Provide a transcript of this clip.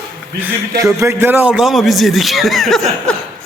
Bizi bir tane Köpekleri aldı ama biz yedik.